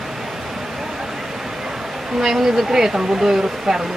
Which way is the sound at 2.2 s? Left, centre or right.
Centre.